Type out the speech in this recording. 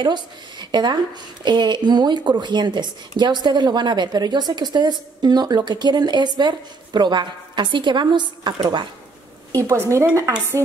¿Verdad? Muy crujientes. Ya ustedes lo van a ver, pero yo sé que ustedes no, lo que quieren es ver, probar. Así que vamos a probar. Y pues miren, así.